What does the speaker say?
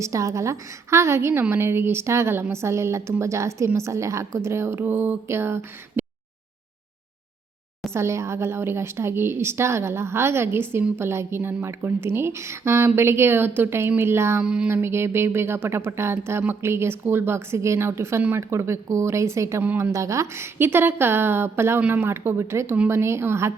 ಇಷ್ಟ ಆಗಲ್ಲ. ಹಾಗಾಗಿ ನಮ್ಮ ಮನೆಯವರಿಗೆ ಇಷ್ಟ ಆಗಲ್ಲ ಮಸಾಲೆ ಎಲ್ಲ. ತುಂಬ ಜಾಸ್ತಿ ಮಸಾಲೆ ಹಾಕಿದ್ರೆ ಅವರು ಮಸಾಲೆ ಆಗಲ್ಲ, ಅವ್ರಿಗೆ ಅಷ್ಟಾಗಿ ಇಷ್ಟ ಆಗಲ್ಲ. ಹಾಗಾಗಿ ಸಿಂಪಲಾಗಿ ನಾನು ಮಾಡ್ಕೊತೀನಿ. ಬೆಳಿಗ್ಗೆ ಹೊತ್ತು ಟೈಮ್ ಇಲ್ಲ ನಮಗೆ, ಬೇಗ ಬೇಗ ಪಟ ಪಟ ಅಂತ ಮಕ್ಕಳಿಗೆ ಸ್ಕೂಲ್ ಬಾಕ್ಸಿಗೆ ನಾವು ಟಿಫನ್ ಮಾಡಿಕೊಡ್ಬೇಕು ರೈಸ್ ಐಟಮು ಅಂದಾಗ ಈ ಥರ ಪಲಾವನ್ನ ಮಾಡ್ಕೊಬಿಟ್ರೆ ತುಂಬಾ.